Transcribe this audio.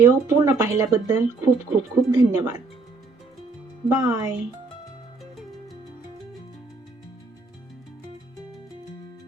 Video पूर्ण पाहिल्याबद्दल खूप खूप खूप धन्यवाद. बाय.